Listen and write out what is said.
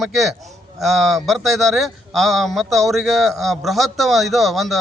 ಬರ್ತಾ ಇದ್ದಾರೆ. ಮತ್ತು ಅವರಿಗೆ ಬೃಹತ್ ಇದು ಒಂದು.